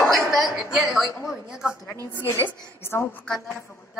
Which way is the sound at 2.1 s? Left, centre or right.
Left.